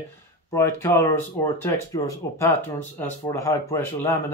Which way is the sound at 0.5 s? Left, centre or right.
Centre.